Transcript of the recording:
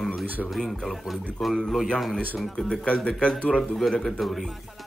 Cuando dice brinca, los políticos lo llaman y le dicen: ¿De qué altura tú quieres que te brinque?